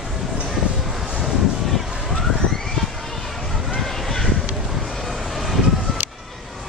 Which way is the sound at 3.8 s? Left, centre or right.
Centre.